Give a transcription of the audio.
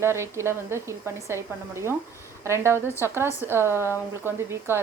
ரேக்கியில் வந்து ஹீல் பண்ணி சரி பண்ண முடியும். ரெண்டாவது சக்ராஸ் உங்களுக்கு வந்து வீக்காக.